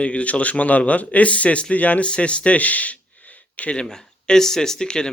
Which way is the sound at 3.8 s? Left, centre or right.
Centre.